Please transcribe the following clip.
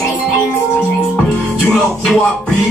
You know who I be.